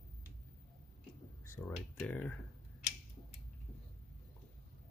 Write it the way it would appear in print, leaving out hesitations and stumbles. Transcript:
So right there.